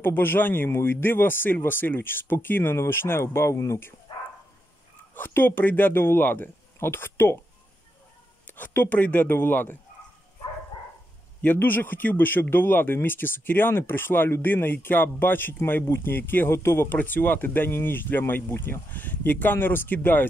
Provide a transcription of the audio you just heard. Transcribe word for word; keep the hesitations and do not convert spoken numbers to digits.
Побажання йому: йди, Василь Васильович, спокійно на вишневе, бав внуків. Хто прийде до влади? От хто? Хто прийде до влади? Я дуже хотів би, щоб до влади в місті Сокиряни прийшла людина, яка бачить майбутнє, яка готова працювати день і ніч для майбутнього, яка не розкидається.